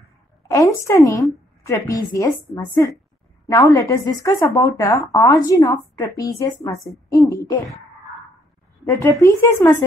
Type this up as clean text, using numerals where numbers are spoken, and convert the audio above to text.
Hence the name trapezius muscle. Now let us discuss about the origin of trapezius muscle in detail. The trapezius muscle